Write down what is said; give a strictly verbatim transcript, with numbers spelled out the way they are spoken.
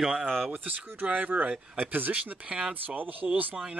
You know, uh, with the screwdriver, I, I position the pad so all the holes line